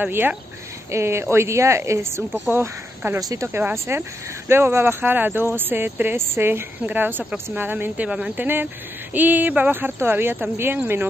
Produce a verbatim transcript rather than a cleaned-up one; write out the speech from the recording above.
Todavía. Eh, hoy día es un poco calorcito que va a hacer, luego va a bajar a doce, trece grados aproximadamente va a mantener, y va a bajar todavía también menos.